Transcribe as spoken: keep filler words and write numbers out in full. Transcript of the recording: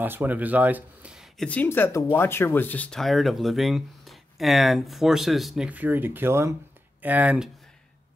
Lost one of his eyes. It seems that the Watcher was just tired of living and forces Nick Fury to kill him. And